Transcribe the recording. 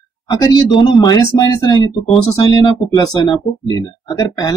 अगर ये दोनों माइनस माइनस रहेंगे तो कौन सा साइन लेना आपको, प्लस साइन आपको लेना है। अगर पहला